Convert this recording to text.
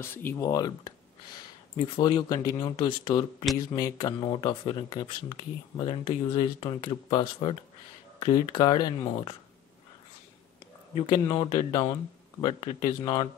Evolved. Before you continue to store, please make a note of your encryption key. Magento uses to encrypt password, credit card and more. You can note it down, but it is not